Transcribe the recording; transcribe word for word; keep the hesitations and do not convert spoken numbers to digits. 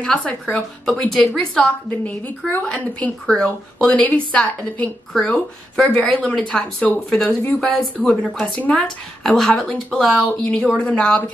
Housewife crew, but we did restock the navy crew and the pink crew. Well, the navy set and the pink crew for a very limited time. So for those of you guys who have been requesting that, I will have it linked below. You need to order them now because